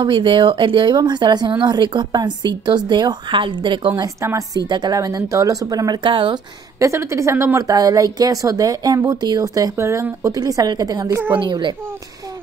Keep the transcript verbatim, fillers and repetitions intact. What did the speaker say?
Video. El día de hoy vamos a estar haciendo unos ricos pancitos de hojaldre con esta masita que la venden en todos los supermercados. Voy a estar utilizando mortadela y queso de embutido. Ustedes pueden utilizar el que tengan disponible.